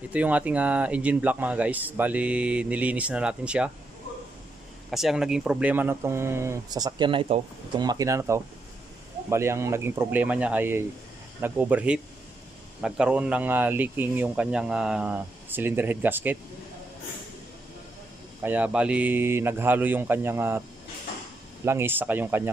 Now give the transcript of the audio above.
Ito yung ating engine block mga guys. Bali nilinis na natin siya. Kasi ang naging problema na itong sasakyan na ito, itong makina na to, bali ang naging problema niya ay nag-overheat. Nagkaroon ng leaking yung kanyang cylinder head gasket. Kaya bali naghalo yung kanyang langis saka yung kanyang